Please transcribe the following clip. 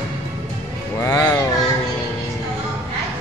Wow.